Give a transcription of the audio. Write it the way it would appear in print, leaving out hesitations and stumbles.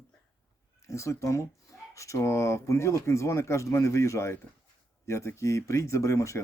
І суть в тому, що в понеділок він дзвонить, каже, до мене: "Виїжджаєте". Я такий: "Приїдь, забери машину".